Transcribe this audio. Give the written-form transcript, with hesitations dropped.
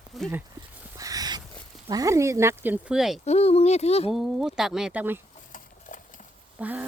ป้าด นี่หนักจนเปื่อย เออ มึงเนี่ยเธอ โอ้ ตักแม่ ตักแม่ ป้า